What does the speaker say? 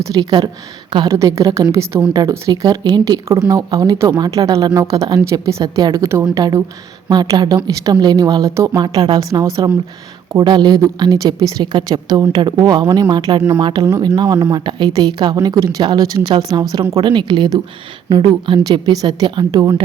Srikar car దగ్గర కనిపిస్తూ ఉంటాడు. శ్రీకర్, ఏంటి ఇక్కడున్నావు, అవనితో మాట్లాడాలన్నావు కదా అని చెప్పి సత్య అడుగుతూ ఉంటాడు. మాట్లాడడం ఇష్టం లేని వాళ్ళతో మాట్లాడాల్సిన అవసరం కూడా లేదు అని చెప్పి శ్రీకర్ చెప్తూ ఉంటాడు. ఓ, అవని మాట్లాడిన మాటలను విన్నావన్నమాట, అయితే ఇక అవని గురించి ఆలోచించాల్సిన అవసరం కూడా నీకు లేదు, నడు అని చెప్పి సత్య అంటూ ఉంటాడు.